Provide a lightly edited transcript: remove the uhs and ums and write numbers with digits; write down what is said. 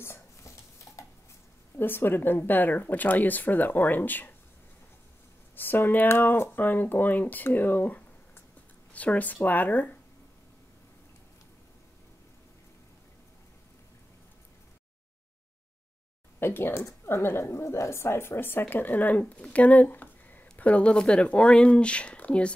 This would have been better, which I'll use for the orange. So now I'm going to sort of splatter. Again, I'm going to move that aside for a second, and I'm going to put a little bit of orange, use